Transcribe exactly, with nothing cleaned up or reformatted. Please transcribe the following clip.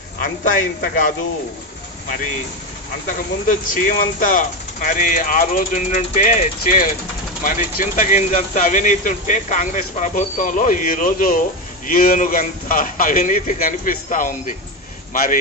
అంతా ఇంత కాదు. మరి అంతకుముందు చీమంతా మరి ఆ రోజు ఉంటే చే మరి చింతగింజంత అవినీతి ఉంటే కాంగ్రెస్ ప్రభుత్వంలో ఈరోజు ఏనుగంత అవినీతి కనిపిస్తూ ఉంది. మరి.